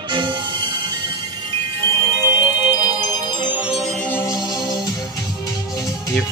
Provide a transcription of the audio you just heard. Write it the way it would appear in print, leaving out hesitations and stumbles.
ये।